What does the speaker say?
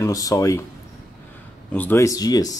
No sol aí uns 2 dias.